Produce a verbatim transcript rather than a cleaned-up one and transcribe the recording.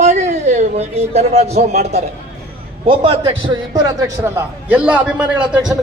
ಈ ಕನ್ನಡ ರಾಜ್ಯೋತ್ಸವ ಮಾಡ್ತಾರೆ. ಒಬ್ಬ ಅಧ್ಯಕ್ಷರು, ಇಬ್ಬರು ಅಧ್ಯಕ್ಷರಲ್ಲ, ಎಲ್ಲ ಅಭಿಮಾನಿಗಳ ಅಧ್ಯಕ್ಷನ.